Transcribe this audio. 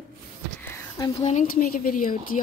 I'm planning to make a video.